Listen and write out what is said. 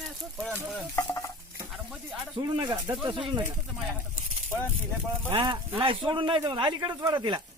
सोडू नका दत्ता, सोडू नका. हा, नाही, सोडून नाही जमत, अलीकडेच वाढा तिला.